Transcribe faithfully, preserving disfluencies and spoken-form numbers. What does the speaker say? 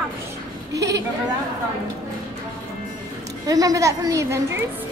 Remember that from? Remember that from the Avengers?